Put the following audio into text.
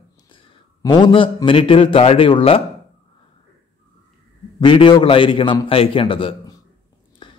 3 മിനിറ്റിൽ താഴെയുള്ള വീഡിയോകളായിരിക്കണം അയക്കേണ്ടത്.